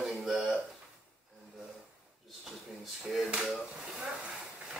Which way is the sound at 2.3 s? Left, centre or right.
Centre.